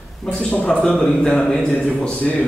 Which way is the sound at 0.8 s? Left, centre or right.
Centre.